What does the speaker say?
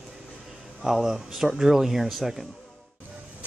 I'll start drilling here in a second.